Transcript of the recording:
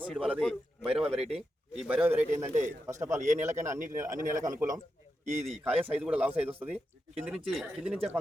Seed వాళ్ళది Bhairava variety. ఈ Bhairava variety ఏంటంటే first of all ఏ నేలకైనా అన్ని నేలకు అనుకూలం. ఇది కాయ సైజు కూడా లావు సైజు వస్తుంది. కింది నుంచే.